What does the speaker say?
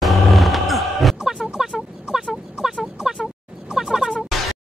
Croissant, croissant, croissant, croissant, croissant, croissant, croissant.